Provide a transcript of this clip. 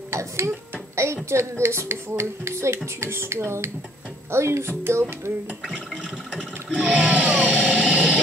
I think I've done this before. It's like too strong. I'll use Gulper.